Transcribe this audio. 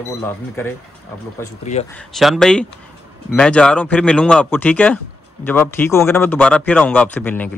वो लाजमी करे। आप लोग का शुक्रिया। शान भाई, मैं जा रहा हूँ, फिर मिलूंगा आपको, ठीक है? जब आप ठीक होंगे ना, मैं दोबारा फिर आऊँगा आपसे मिलने के लिए।